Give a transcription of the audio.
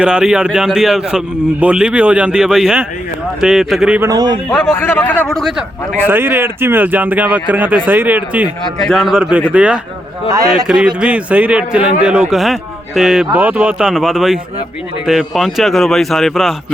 گراری اڑ جاندی آ، بولی وی ہو جاندی آ بائی ہے۔ تے تقریباً اوہ بکرے دا فوٹو کھچ۔ صحیح ریٹ چ ہی مل جاندیاں بکریاں تے صحیح ریٹ چ ہی جانور وکدے آ تے خرید وی صحیح ریٹ چ لیندے آ لوک ہے۔ تے بہت بہت دھنواد بائی، تے پہنچیا کرو بائی سارے بھرا۔